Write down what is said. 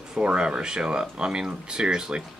Forever show up. I mean, seriously.